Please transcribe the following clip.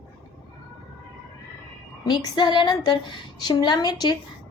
Mix झाल्यानंतर शिमला मिरचीत.